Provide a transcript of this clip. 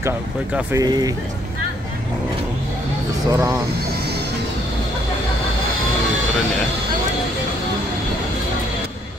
Cafe, restoran. Keren ya.